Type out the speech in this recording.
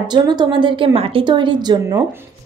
তার জন্য তোমাদেরকে মাটি তৈরির জন্য।